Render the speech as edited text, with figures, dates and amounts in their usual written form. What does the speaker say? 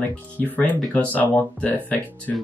A keyframe because I want the effect to